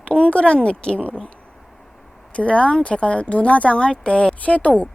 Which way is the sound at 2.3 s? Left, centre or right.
Left.